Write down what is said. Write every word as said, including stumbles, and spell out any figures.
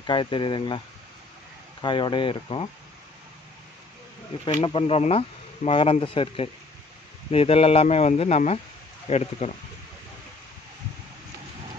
காய் தெரியுதுங்களா? காயோடயே இருக்கும். இப்போ என்ன பண்ணுறோம்னா மகரந்த சேர்க்கை இந்த இதழெல்லாமே வந்து நம்ம எடுத்துக்கிறோம்.